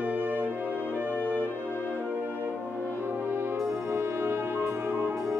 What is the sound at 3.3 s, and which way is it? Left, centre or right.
Music, right.